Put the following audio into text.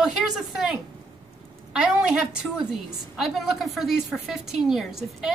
So here's the thing. I only have two of these. I've been looking for these for 15 years. If